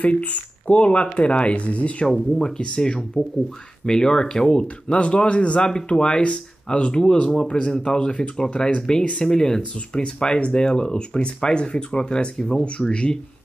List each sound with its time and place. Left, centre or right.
0.0 s speech: left
2.3 s speech: centre
2.6 s speech: left
6.9 s speech: left
9.2 s speech: left